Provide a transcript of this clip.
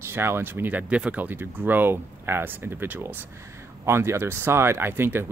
Challenge, we need that difficulty to grow as individuals. On the other side, I think that